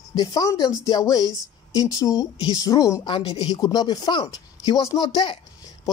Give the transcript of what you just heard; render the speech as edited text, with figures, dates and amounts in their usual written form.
They found their ways into his room and he could not be found. He was not there.